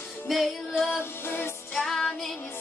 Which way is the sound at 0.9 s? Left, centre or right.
Left.